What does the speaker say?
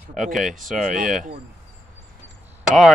Okay, sorry, yeah. All right.